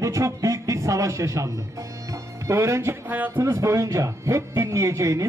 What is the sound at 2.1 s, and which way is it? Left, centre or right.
Music, right.